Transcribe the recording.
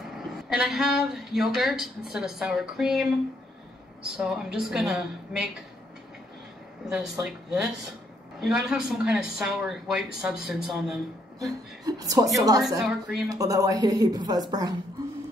And I have yogurt instead of sour cream. So I'm just gonna make this like this. You gotta have some kind of sour white substance on them. That's what Salah said. Sour cream. Although I hear he prefers brown.